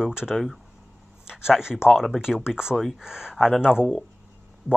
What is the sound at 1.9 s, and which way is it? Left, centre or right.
Speech, centre.